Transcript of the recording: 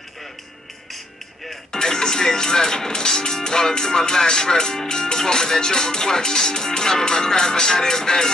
Exit stage left, ballin' to my last breath, performing at your request. Time of my craft, I had to invest.